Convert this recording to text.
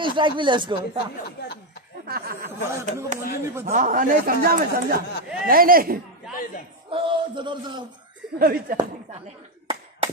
Strike मिले उसको। हाँ नहीं समझा, मैं समझा। नहीं नहीं। अभी।